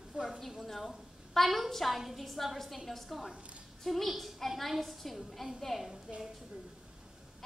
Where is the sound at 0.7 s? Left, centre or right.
Centre.